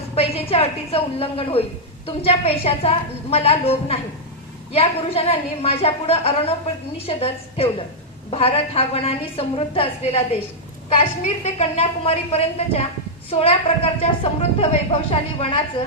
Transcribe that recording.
पैशाच्या अटीचं उल्लंघन होईल. तुमच्या पैशाचा मला लोभ नाही. या गुरुजनांनी माझ्या पुढं अरण्योपनिषदच ठेवलं. भारत हा वनांनी समृद्ध असलेला देश. काश्मीर ते कन्याकुमारीपर्यंतच्या 16 प्रकारच्या समृद्ध वैभवशाली वनाचं.